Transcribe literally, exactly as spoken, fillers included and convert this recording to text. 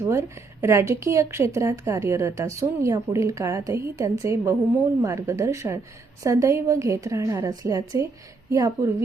वर राजकीय क्षेत्रात कार्यरत असून यापुढील काळातही त्यांचे बहुमोल मार्गदर्शन सदैव घेत राहणार असल्याचे यापूर्वी.